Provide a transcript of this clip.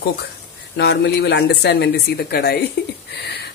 Cook normally will understand when they see the kadai.